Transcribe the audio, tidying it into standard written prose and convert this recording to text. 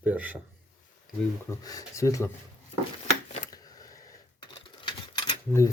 Перша. Вимкну світло. Дивіться.